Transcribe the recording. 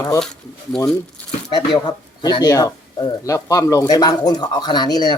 ปุ๊บหมุน แป๊บเดียวครับ นิดเดียว ขนาดนี้ครับเออ แล้วคว่ำลง แต่บางคนเขาเอาขนาดนี้เลยนะ